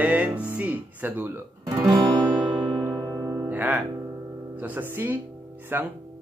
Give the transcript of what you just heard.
Then C sa dulo. Yan. So sa C, isang